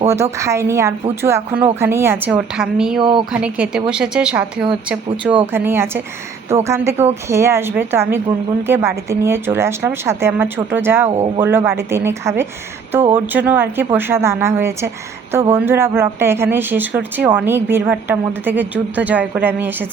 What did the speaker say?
ও তো খায়নি। আর পুচু এখনও ওখানেই আছে, ওর ঠাম্মিও ওখানে খেতে বসেছে, সাথে হচ্ছে পুচুও ওখানেই আছে। তো ওখান থেকে ও খেয়ে আসবে। তো আমি গুনগুনকে বাড়িতে নিয়ে চলে আসলাম, সাথে আমার ছোটো যা, ও বললো বাড়িতে এনে খাবে, তো ওর জন্য আর কি প্রসাদ আনা হয়েছে। তো বন্ধুরা, ব্লগটা এখানেই শেষ করছি। অনেক ভিড়ভাট্টার মধ্যে থেকে যুদ্ধ জয় করে আমি এসেছি।